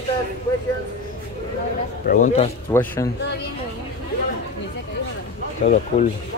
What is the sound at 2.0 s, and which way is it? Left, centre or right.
Speech, left.